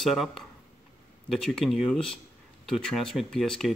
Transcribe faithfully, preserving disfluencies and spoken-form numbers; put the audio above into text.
Setup that you can use to transmit P S K.